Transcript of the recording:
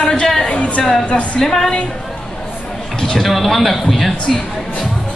Hanno già iniziato ad alzarsi le mani. C'è una domanda qui, eh? Sì.